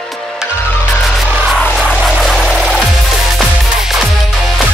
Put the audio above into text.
(no speech)